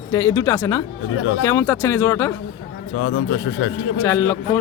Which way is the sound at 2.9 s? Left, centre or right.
Left.